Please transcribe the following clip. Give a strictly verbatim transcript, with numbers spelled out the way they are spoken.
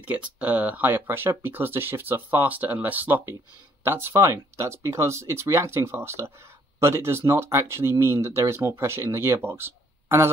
Get uh, higher pressure because the shifts are faster and less sloppy. That's fine. That's because it's reacting faster. But it does not actually mean that there is more pressure in the gearbox. And as